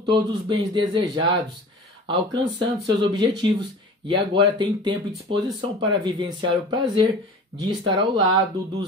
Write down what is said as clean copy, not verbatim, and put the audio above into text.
Todos os bens desejados, alcançando seus objetivos, e agora tem tempo e disposição para vivenciar o prazer de estar ao lado dos